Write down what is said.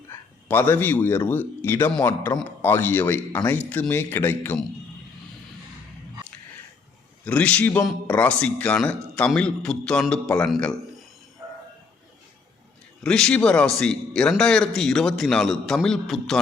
பதவி உயர்வு, இடமாற்றம் ஆகியவை அனைத்துமே கிடைக்கும். ரிஷிபம் ராசிக்கான தமிழ் புத்தாண்டு பலன்கள். ரிஷிப ராசி 2024 தமிழ் புத்தாண்டு.